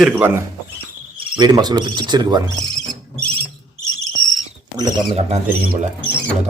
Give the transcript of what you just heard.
இருக்குது பாருங்கள். ப்ரீடிங் பாக்ஸில் சிக்ஸ் இருக்குது பாருங்கள். உள்ளே திறந்து காட்டினா தெரியும் போல். உள்ள.